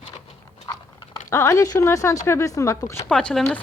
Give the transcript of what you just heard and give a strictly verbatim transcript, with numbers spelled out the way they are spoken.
Aa, Ali, şunları sen çıkarabilirsin bak, bu küçük parçalarını da.